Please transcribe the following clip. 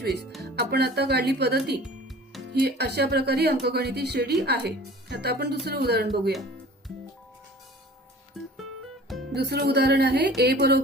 25. आपण आता काढली पद्धती ही अशा प्रकारे अंकगणिती श्रेणी आहे. आता आपण दुसरं उदाहरण बघूया. दुसरं उदाहरण आहे ए बरोबर.